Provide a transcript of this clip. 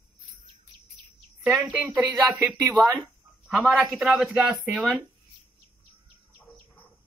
17 3 जा 51, हमारा कितना बच गया 7।